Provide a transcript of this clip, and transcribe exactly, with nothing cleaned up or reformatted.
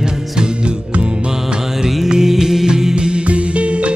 සුදු කුමාරී.